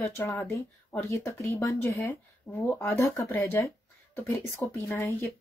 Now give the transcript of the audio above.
चढ़ा दें और ये तकरीबन जो है वो आधा कप रह जाए तो फिर इसको पीना है। ये।